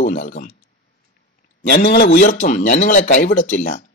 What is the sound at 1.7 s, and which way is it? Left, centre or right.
Speech, left.